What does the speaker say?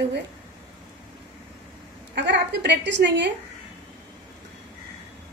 हुए। अगर आपकी प्रैक्टिस नहीं है।